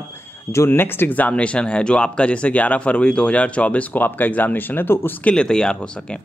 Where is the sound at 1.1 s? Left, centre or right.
Left.